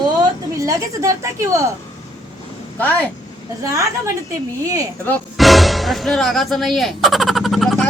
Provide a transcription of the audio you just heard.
हो, तुम्ही लगेच धरता की व. काय? राग म्हणते मी. हे बघ, प्रश्न रागाचा नाही आहे. तुला काय?